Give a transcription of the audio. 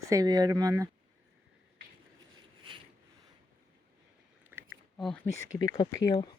Seviyorum onu. Oh, mis gibi kokuyor.